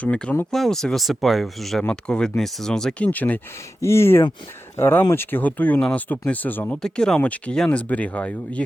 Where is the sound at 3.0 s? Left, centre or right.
Left.